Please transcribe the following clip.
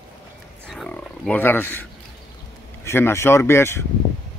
Bo zaraz się nasiorbiesz.